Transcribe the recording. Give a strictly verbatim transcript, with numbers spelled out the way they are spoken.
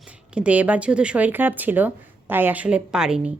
কিন্তু এবার যেহেতু শরীর খারাপ ছিল তাই আসলে পারিনি।